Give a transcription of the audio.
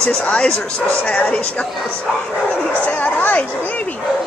His eyes are so sad. He's got those really sad eyes, baby.